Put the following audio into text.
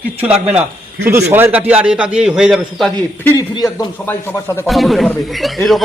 কিচ্ছু লাগবে না, শুধু সলাইয়ের কাঠি আর এটা দিয়েই হয়ে যাবে, সুতা দিয়ে ফিরি ফিরি একদম সবাই সবার সাথে কথা বলতে পারবে। এরকম।